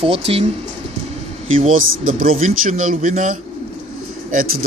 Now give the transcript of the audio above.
14, he was the provincial winner at the